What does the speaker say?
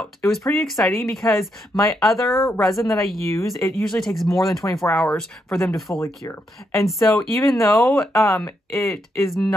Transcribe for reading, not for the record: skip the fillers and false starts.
It was pretty exciting because my other resin that I use, it usually takes more than 24 hours for them to fully cure. And so even though it is